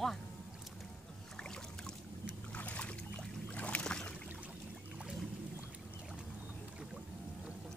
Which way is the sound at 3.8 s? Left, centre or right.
Centre.